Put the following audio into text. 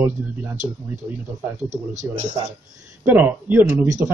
Nel bilancio del Comune di Torino per fare tutto quello che si vorrebbe fare. Però io non ho visto fare.